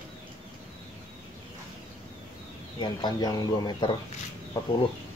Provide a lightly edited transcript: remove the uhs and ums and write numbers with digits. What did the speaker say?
Dengan panjang 2 meter 40.